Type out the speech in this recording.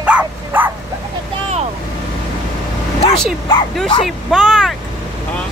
Look at the dog. Do she bark? Huh?